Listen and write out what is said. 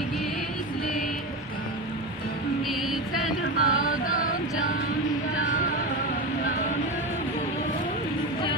Gizli bir tenhadan can cananı bunca.